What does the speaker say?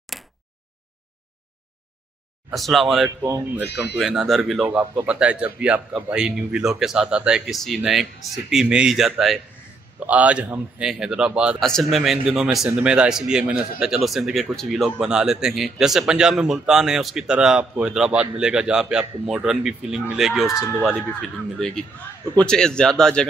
अस्सलाम वालेकुम, welcome to another vlog. आपको पता है जब भी आपका भाई न्यू व्लॉग के साथ आता है किसी नए सिटी में ही जाता है। तो आज हम हैं हैदराबाद। असल में मैं इन दिनों में सिंध में था, इसलिए मैंने सोचा चलो सिंध के कुछ व्लॉग बना लेते हैं। जैसे पंजाब में मुल्तान है उसकी तरह आपको हैदराबाद मिलेगा, जहाँ पे आपको मॉडर्न भी फीलिंग मिलेगी और सिंध वाली भी फीलिंग मिलेगी। तो कुछ ज़्यादा जगह।